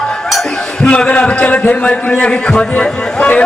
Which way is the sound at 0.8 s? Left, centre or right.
Left.